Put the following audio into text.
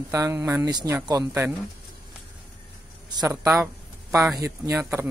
Tentang manisnya konten serta pahitnya ternak.